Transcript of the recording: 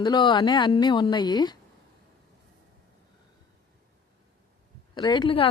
అందులో అన్నీ ఉన్నాయి. రేట్లు.